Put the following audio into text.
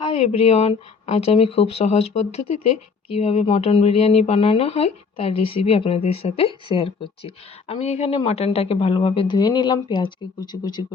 Hi everyone, আজ আমি খুব সহজ পদ্ধতিতে কীভাবে মটন বিরিয়ানি বানানো হয় তার রেসিপি আপনাদের সাথে শেয়ার করছি। আমি এখানে মটনটাকে ভালোভাবে ধুয়ে নিলাম, পেঁয়াজকে কুচি কুচি।